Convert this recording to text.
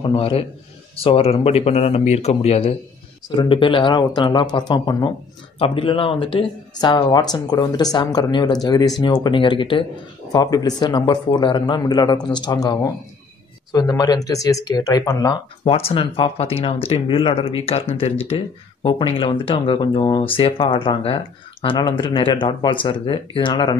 பண்ணுவார். ஸோ அவரை ரொம்ப டிபெண்டாக நம்பி இருக்க முடியாது. ஸோ ரெண்டு பேரில் யாராவது ஒருத்தர் நல்லா பர்ஃபார்ம் பண்ணும். அப்படி இல்லைனா வந்துட்டு வாட்சன் கூட வந்துட்டு சாம் கரனையோ இல்லை ஜெகதீஷனையோ ஓப்பனிங் இறக்கிட்டு ஃபாப் டுப்ளெசிஸை நம்பர் 4ல் இறங்குனா மிடில் ஆர்டர் கொஞ்சம் ஸ்ட்ராங் ஆகும். ஸோ இந்த மாதிரி வந்துட்டு சிஎஸ்கே ட்ரை பண்ணலாம். வாட்சன் அண்ட் ஃபாஃப் பார்த்தீங்கன்னா வந்துட்டு மிடில் ஆர்டர் வீக்காக இருக்குன்னு தெரிஞ்சுட்டு ஓப்பனிங்கில் வந்துட்டு அவங்க கொஞ்சம் சேஃபாக ஆடுறாங்க. அதனால் வந்துட்டு நிறையா டாட் பால்ஸ் வருது. இதனால் ரன்